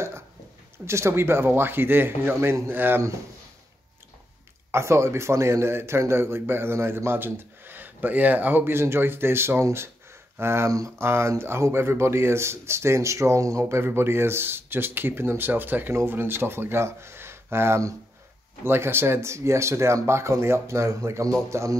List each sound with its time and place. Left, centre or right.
0.8 s speech: right
4.6 s speech: right